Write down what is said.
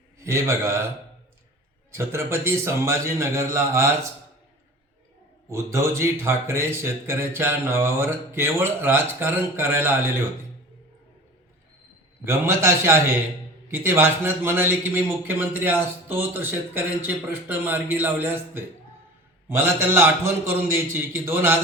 हे बघा, छत्रपती संभाजीनगरला आज उद्धवजी ठाकरे शेतकऱ्याच्या नावावर केवळ राजकारण करायला आलेले होते. गंमत अशी आहे की ते भाषणात म्हणाले की मी मुख्यमंत्री असतो तर शेतकऱ्यांचे प्रश्न मार्गी लावले असते. मला त्यांना आठवण करून द्यायची की 2000.